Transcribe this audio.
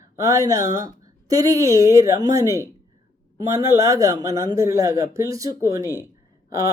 ఆయన తిరిగి రమ్మని మనలాగా మనందరిలాగా పిలుచుకొని.